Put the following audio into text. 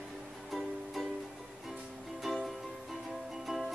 (no speech)